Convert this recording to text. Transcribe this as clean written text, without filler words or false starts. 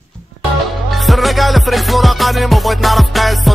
خسرنا كاع الفريق فراقاني مو بغيت نعرف قصة.